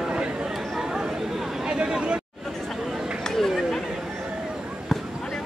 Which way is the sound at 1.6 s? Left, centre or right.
Right.